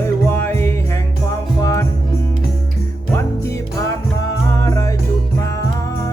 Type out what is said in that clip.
วัยแห่งความฝัน วันที่ผ่านมาไรจุดหมา